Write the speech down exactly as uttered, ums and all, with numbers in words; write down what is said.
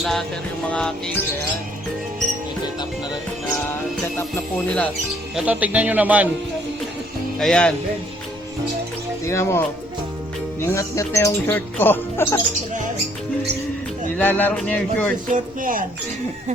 Na sir yung mga cake, ayan. May set up na, na set up na po nila. Ito, tignan nyo naman. Ayan. Tingnan mo. Ningat-ngat na yung shirt ko. Nilalaro niya yung shirt. Shirt na yan.